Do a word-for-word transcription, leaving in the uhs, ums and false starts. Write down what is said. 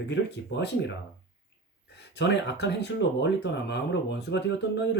되기를 기뻐하심이라. 전에 악한 행실로 멀리 떠나 마음으로 원수가 되었던 너희를.